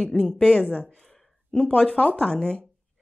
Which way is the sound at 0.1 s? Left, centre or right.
Left.